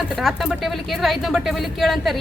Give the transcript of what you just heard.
10 number table ಕೇಳಿದ್ರೆ 5 number table ಕೇಳಂತಾರೆ.